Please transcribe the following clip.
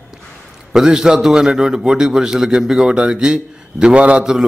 ప్రతిష్టాత్మకమైనటువంటి పోటీ పరీక్షలకు ఎంపిక అవ్వడానికి దివారాత్రులు.